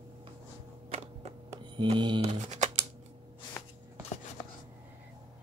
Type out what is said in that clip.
And